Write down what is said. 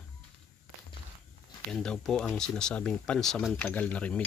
Yan daw po ang sinasabing pansamantagal na remedyo.